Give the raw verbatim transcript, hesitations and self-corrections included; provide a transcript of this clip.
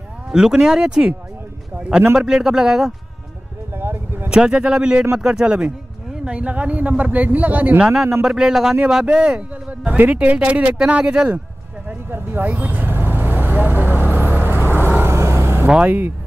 Look नहीं आ रही अच्छी। और नंबर प्लेट कब लगाएगा? चल चल चल अभी लेट मत कर, चल अभी। नहीं नहीं लगानी नंबर प्लेट, नहीं लगानी। ना ना नंबर प्लेट लगानी है बाबे, तेरी टेल टाइडी देखते ना आगे चल। कर दी भाई कुछ भाई।